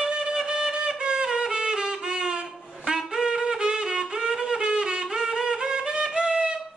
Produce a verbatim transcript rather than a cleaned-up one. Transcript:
(no speech)